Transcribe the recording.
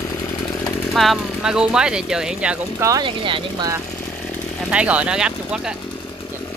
Mà Magu mới thị trường hiện giờ cũng có nha cả nhà, nhưng mà em thấy rồi nó gáp Trung Quốc á.